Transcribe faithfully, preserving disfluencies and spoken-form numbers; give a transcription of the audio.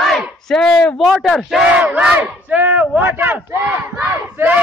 Save water. Save life. Save water. Save life.